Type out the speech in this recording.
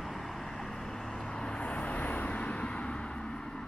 (no speech)